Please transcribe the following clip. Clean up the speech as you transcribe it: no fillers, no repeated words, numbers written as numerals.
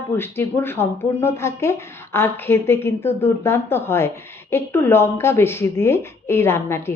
পুষ্টিগুণ সম্পূর্ণ থাকে আর খেতে কিন্তু দুর্দান্ত হয়। একটু লঙ্কা বেশি দিয়ে এই রান্নাটি।